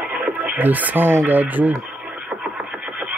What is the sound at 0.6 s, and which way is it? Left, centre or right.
Speech, right.